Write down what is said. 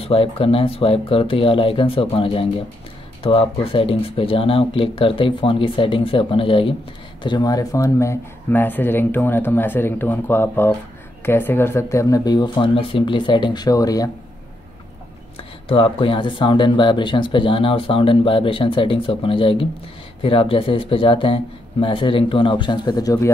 Swipe करना है। Swipe करते ही ऑल आइकन से ओपन हो जाएंगे। तो आपको सेटिंग्स पे जाना है और क्लिक करते ही फ़ोन की सेटिंग्स से ओपन हो जाएगी। तो जो हमारे फ़ोन में मैसेज रिंगटोन है, तो मैसेज रिंगटोन को आप ऑफ कैसे कर सकते हैं अपने वीवो फ़ोन में। Simply setting show हो रही है, तो आपको यहाँ से sound and vibrations पे जाना है और sound and vibration settings open हो जाएगी। फिर आप जैसे इस पे जाते हैं message ringtone options पे, तो जो भी।